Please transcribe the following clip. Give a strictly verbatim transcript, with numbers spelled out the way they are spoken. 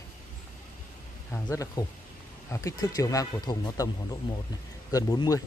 Hàng rất là khủng. À, kích thước chiều ngang của thùng nó tầm khoảng độ một này, gần bốn mươi.